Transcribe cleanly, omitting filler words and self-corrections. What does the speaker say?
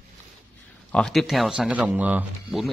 Rồi, tiếp theo sang cái dòng 40.